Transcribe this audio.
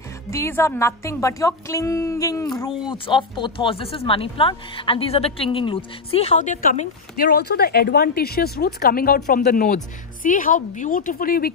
These are nothing but your clinging roots of pothos. This is money plant and these are the clinging roots. See how they're coming? They're also the adventitious roots coming out from the nodes. See how beautifully we